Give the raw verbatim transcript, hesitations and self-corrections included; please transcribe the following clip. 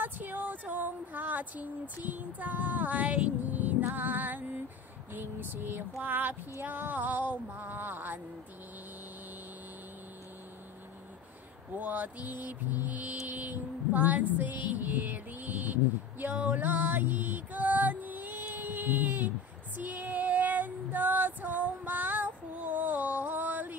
秋中，它轻轻在呢喃，映雪花飘满地。我的平凡岁月里，有了一个你，显得充满活力。